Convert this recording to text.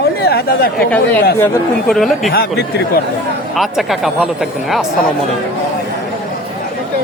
1000 1-2 হাজার কম করে হলে বিক্রি করবে। বিক্রি করবো। আচ্ছা কাকা, ভালো থাকবেন। হ্যাঁ, আসসালামু আলাইকুম।